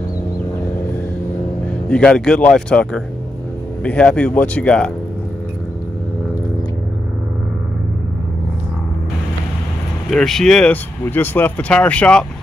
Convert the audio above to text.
You got a good life, Tucker. Be happy with what you got. There she is. We just left the tire shop.